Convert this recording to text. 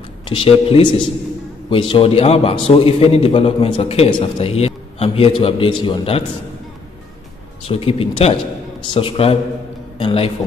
to share places with Jordi Alba. So if any development occurs after here, I'm here to update you on that. So keep in touch, subscribe and like for